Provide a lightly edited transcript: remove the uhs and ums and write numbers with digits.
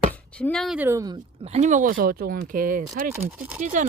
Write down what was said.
집냥이들은 많이 먹어서 좀 이렇게 살이 좀 찌잖아.